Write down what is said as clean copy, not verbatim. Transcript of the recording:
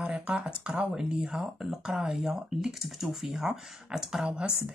الطريقة غتقراو عليها القراية اللي كتبتو فيها، غتقراوها.